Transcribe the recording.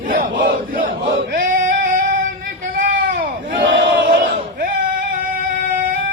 Inqilab!